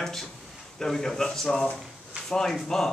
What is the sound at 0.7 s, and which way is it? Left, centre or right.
Speech, centre.